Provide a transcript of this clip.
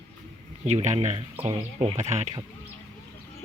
อยู่ด้านหน้าขององค์พระธาตุครับ